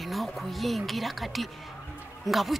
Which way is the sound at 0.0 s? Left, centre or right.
Centre.